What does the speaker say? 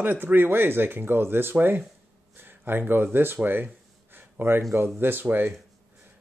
One of three ways. I can go this way, I can go this way, or I can go this way.